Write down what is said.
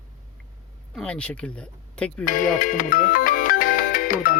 Aynı şekilde tek bir video attım buraya. Buradan.